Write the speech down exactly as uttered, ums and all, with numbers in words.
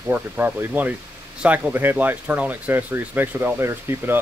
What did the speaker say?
Working properly. You'd want to cycle the headlights, turn on accessories, make sure the alternator's keeping up.